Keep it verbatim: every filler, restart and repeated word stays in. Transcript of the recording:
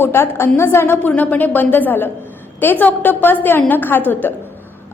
पोटात अन्न जाणं पूर्णपणे बंद झालं. तेच ऑक्टोपस ते अन्न खात होतं.